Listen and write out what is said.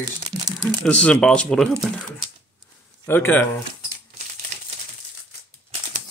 This is impossible to open. Okay.